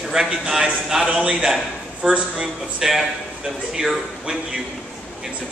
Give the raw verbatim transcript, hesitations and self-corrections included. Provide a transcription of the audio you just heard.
To recognize not only that first group of staff that was here with you in September.